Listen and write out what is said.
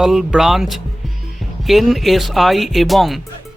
Branch, NSI এবং।